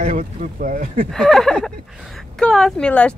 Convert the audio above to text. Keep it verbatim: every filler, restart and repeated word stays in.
Вот крутая. Класс, Милаш.